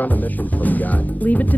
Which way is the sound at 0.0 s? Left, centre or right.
Left.